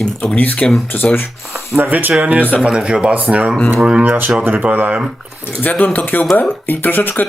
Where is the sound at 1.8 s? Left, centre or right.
Right.